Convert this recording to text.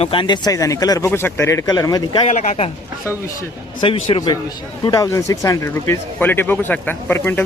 कांद्याची साईज आणि कलर बघू शकता, रेड कलर मध्ये. काय गेला काका? 2600. 2600 रुपये, ₹2600. Quality बघू शकता, पर क्विंटल.